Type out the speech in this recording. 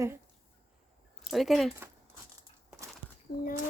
Halika na. No.